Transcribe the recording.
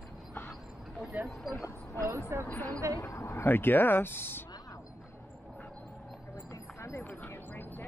Oh, Desco's is closed on Sunday? I guess. Wow. I would think Sunday would be a great day.